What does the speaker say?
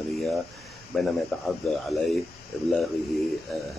بينما يتعذر عليه إبلاغه.